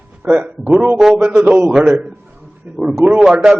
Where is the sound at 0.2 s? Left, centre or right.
Centre.